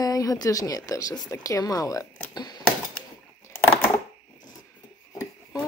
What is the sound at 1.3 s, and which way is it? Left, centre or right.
Speech, left.